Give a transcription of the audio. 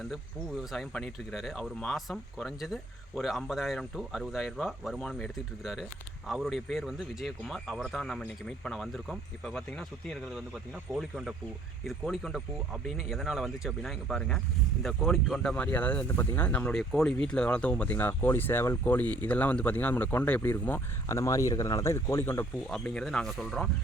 வந்து பூ விவசாயம் பண்ணிட்டு இருக்கிறாரு. அவர் மாதம் குறைஞ்சது ஒரு 50,000 to 60,000 ரூபா வருமானம் எடுத்துக்கிட்டு இருக்கிறாரு. அவருடைய பேர் வந்து விஜயகுமார். அவரை தான் நம்ம இன்றைக்கி மீட் பண்ண வந்திருக்கோம். இப்போ பார்த்தீங்கன்னா சுற்றி இருக்கிறது வந்து பார்த்திங்கன்னா கோழிக்கொண்ட பூ. இது கோழிக்கொண்ட பூ அப்படின்னு எதனால் வந்துச்சு அப்படின்னா, இங்கே பாருங்கள், இந்த கோழிக்கொண்டை மாதிரி, அதாவது வந்து பார்த்திங்கன்னா நம்மளுடைய கோழி வீட்டில் வளர்த்தவும் பார்த்திங்களா, கோழி சேவல் கோழி இதெல்லாம் வந்து பார்த்திங்கன்னா நம்மளோட கொண்டை எப்படி இருக்குமோ அந்த மாதிரி இருக்கிறதுனால தான் இது கோழிக்கொண்ட பூ அப்படிங்கிறது நாங்கள் சொல்கிறோம்.